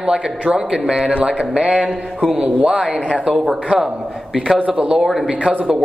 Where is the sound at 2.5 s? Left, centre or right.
Right.